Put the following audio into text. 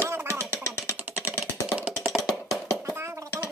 బాగా రాదు.